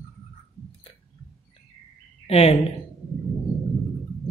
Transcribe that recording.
And.